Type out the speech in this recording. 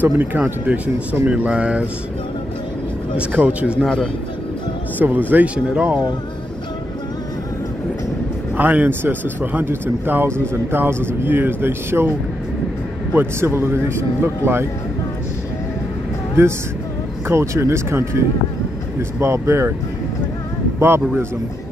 So many contradictions, so many lies. This culture is not a civilization at all. Our ancestors for hundreds and thousands and thousands of years, they showed what civilization looked like. This culture in this country is barbaric, barbarism.